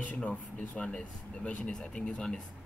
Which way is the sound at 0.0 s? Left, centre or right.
Left.